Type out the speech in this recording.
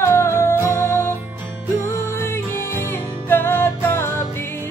Ku ingin tetap di.